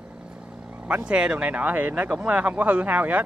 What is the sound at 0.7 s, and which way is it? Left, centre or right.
Speech, centre.